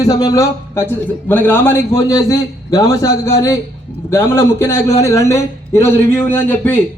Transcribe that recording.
సమయంలో మన గ్రామానికి ఫోన్ చేసి గ్రామ శాఖ కానీ గ్రామంలో ముఖ్య నాయకులు కానీ రండి ఈరోజు రివ్యూ ఉంది అని చెప్పి.